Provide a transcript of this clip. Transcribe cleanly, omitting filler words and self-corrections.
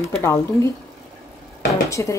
पे डाल दूँगी और अच्छे तरीके।